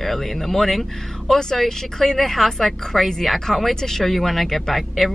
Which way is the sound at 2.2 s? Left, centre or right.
Centre.